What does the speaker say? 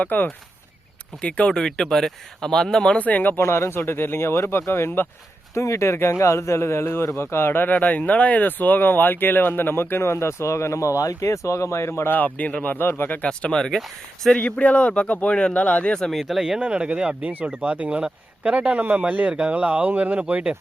பக்கம் kick out விட்டுப்பாரு. ஆமாம், அந்த மனுஷன் எங்கே போனாருன்னு சொல்லிட்டு தெரியலிங்க. ஒரு பக்கம் வெண்பா தூங்கிட்டு இருக்காங்க, அழுது அழுது அழுது ஒரு பக்கம். அடடடா, என்னடா இது சோகம், வாழ்க்கையில் வந்த நமக்குன்னு வந்த சோகம், நம்ம வாழ்க்கையே சோகமாயிருமாடா அப்படின்ற மாதிரி தான் ஒரு பக்கம் கஷ்டமாக இருக்குது. சரி, இப்படியெல்லாம் ஒரு பக்கம் போயின்னு இருந்தாலும் அதே சமயத்தில் என்ன நடக்குது அப்படின்னு சொல்லிட்டு பார்த்தீங்கன்னா, கரெக்டாக நம்ம மல்லி இருக்காங்களா, அவங்க இருந்துன்னு போயிட்டு.